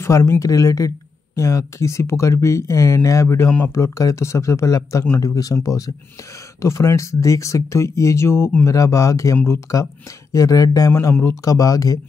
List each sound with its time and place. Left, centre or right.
0.0 s speech: left
10.9 s speech: left